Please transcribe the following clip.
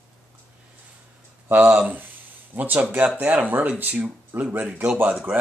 Once I've got that, I'm really ready to go by the graphic.